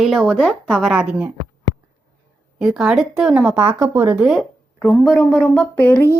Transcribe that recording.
ஓத தவறாதீங்க. இதுக்கு அடுத்து நம்ம பார்க்க போகிறது ரொம்ப ரொம்ப ரொம்ப பெரிய.